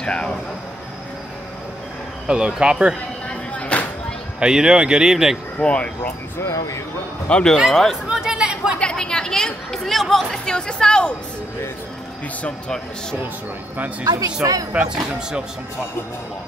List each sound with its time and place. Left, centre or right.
0.0 s speech: centre
2.2 s speech: centre
3.3 s a sound: centre
4.4 s speech: centre
5.6 s speech: centre
6.4 s speech: left
7.2 s speech: centre
7.5 s speech: centre
8.7 s speech: centre
12.4 s speech: centre
14.0 s speech: right
14.7 s speech: centre